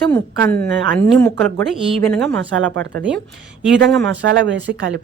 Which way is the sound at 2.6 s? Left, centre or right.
Right.